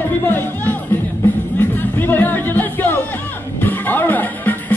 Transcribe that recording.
B-boy. B-boy Arjun, let's go. Alright.